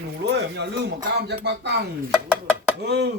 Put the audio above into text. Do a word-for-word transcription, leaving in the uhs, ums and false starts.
หนูเลยอย่าลืมมาก้ามจากปากตั้ง เออ.